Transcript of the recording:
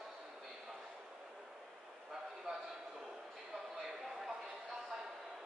進んでいます。先には順調、12番のエメラルドパセージが最後。